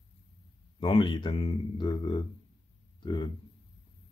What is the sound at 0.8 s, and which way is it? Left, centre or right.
Speech, left.